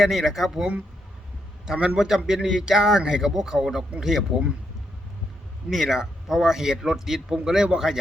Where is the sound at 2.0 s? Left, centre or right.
Centre.